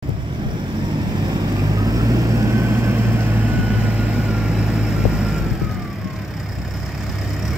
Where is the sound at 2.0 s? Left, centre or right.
Right.